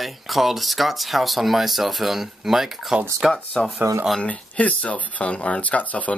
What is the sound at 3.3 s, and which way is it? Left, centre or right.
Speech, centre.